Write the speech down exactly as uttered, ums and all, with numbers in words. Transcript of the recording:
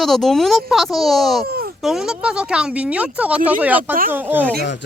나 너무 높아서 너무 높아서 그냥 미니어처 같아서 약간 좀 어. 자,